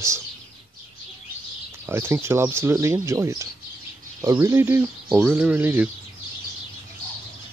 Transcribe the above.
I think you'll absolutely enjoy it. I really do. I really, really do.